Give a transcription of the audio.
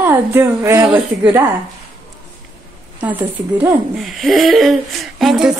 Eu vou segurar? Não tô segurando? Não tô.